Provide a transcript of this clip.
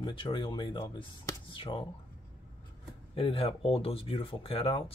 Material made of is strong, and it have all those beautiful cutouts.